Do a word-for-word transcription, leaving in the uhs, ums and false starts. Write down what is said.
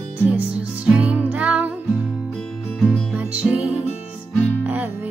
Tears still stream down my cheeks every.